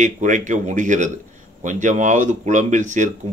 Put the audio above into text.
குறைக்க முடிகிறது. கொஞ்சமாவது குழம்பில் சேர்க்கும்.